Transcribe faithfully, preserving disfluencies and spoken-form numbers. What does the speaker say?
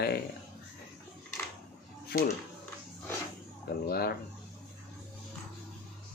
Full keluar.